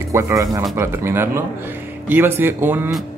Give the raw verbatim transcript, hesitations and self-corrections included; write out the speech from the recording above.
Cuatro horas nada más para terminarlo. Y va a ser un